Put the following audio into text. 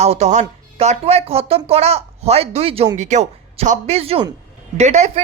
আহত হন। কাটুয়ায় খতম করা হয় দুই জঙ্গিকেও। 26 জুন ডেটায় ফের।